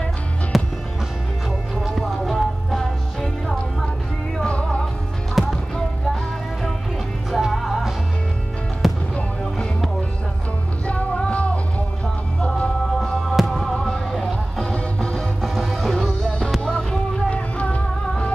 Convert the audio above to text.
ここは私の街よ、憧れの銀座。今宵も誘っちゃおう。揺れるは触れ合う。